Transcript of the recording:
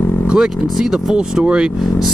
Click and see the full story.